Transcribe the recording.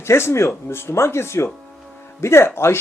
Kesmiyor. Müslüman kesiyor. Bir de Ayşe.